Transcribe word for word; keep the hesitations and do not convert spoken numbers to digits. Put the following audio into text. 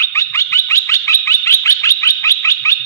(no speech)